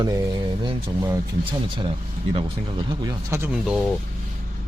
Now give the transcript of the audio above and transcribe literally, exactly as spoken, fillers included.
에는 정말 괜찮은 차량이라고 생각을 하고요. 차주분도.